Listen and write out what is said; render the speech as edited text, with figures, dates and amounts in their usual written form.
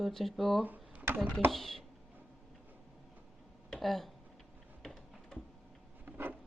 Tu coś było. Jakieś. E.